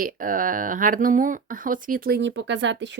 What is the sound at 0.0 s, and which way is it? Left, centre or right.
Speech, right.